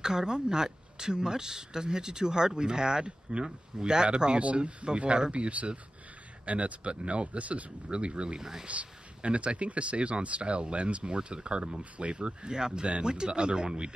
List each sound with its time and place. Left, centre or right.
0.0 s speech: right
5.3 s speech: right
7.9 s speech: right
8.4 s speech: centre
8.6 s speech: right
12.5 s speech: right